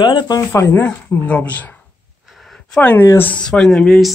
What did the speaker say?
Ale powiem fajny. Dobrze. Fajny jest, fajne miejsce.